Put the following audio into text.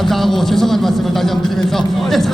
감사하고 죄송한 말씀을 다시 한번 드리면서 네.